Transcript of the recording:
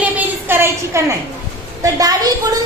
बेरीज करायची का नाही? तर डावीकडून.